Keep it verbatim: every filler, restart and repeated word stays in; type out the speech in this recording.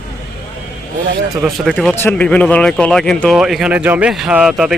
তো দর্শক দেখতে পাচ্ছেন বিভিন্ন ধরনের কলা কিন্তু এখানে জমে, আহ, তাতে।